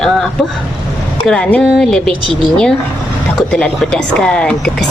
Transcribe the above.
Apa? Kerana lebih cilinya takut terlalu pedas kan.